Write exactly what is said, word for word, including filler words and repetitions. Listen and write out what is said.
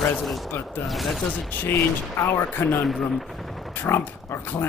President, but uh, that doesn't change our conundrum, Trump or Clinton.